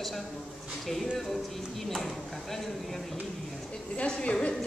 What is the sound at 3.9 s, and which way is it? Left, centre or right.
Speech, left.